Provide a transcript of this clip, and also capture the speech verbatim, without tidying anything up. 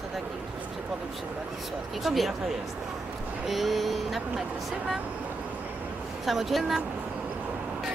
To taki typowy przykład słodkiej kobiety. Czyli jaka jest? Yy, na pewno agresywna, samodzielna.